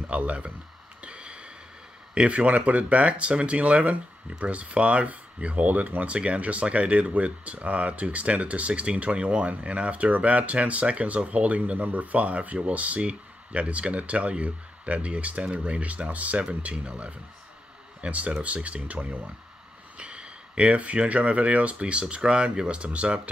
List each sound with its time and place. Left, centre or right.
0.1 s speech: right
1.0 s a sound: right
2.1 s speech: right
6.1 s speech: right
16.7 s speech: right